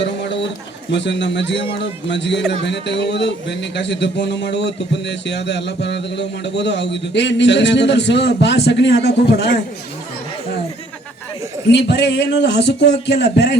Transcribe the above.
ಮಾಡುವುದು, ಮೊಸರಿಂದ ಮಜ್ಜಿಗೆ ಮಾಡುವುದು, ಮಜ್ಜಿಗೆಯಿಂದ ಬೆಣ್ಣೆ ತೆಗೆಯುವುದು, ಬೆಣ್ಣೆ ಕಾಸಿ ತುಪ್ಪವನ್ನು ಮಾಡುವುದು, ತುಪ್ಪದಿಂದ ಸಿಹಿಯಾದ ಎಲ್ಲ ಪದಾರ್ಥಗಳು ಮಾಡಬಹುದು. ಹಾಗೂ ಇದು ಏ, ನಿಂದರ್ಸ್ ನಿಂದರ್ಸು, ಬಾ ಸಗಣಿ ಹಾಕಕ್ ಹೋಗ್ಬೇಡ. ನೀ ಬರೇ ಏನು ಹಸುಕು ಹಾಕಿಲ್ಲ, ಬೇರೆ.